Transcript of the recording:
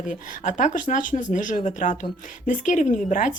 А також значно знижує витрату. Низький рівень вібрацій.